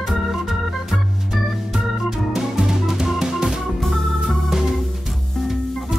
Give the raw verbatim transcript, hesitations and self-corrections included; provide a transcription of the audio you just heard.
(no speech)